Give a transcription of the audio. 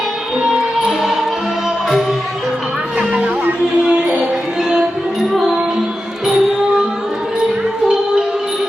กลับไปแล้วเหรอ